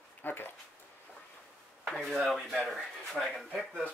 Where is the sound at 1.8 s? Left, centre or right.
Centre.